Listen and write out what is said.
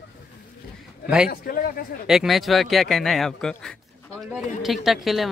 भाई, एक मैच हुआ, क्या कहना है आपको? ठीक ठाक खेले।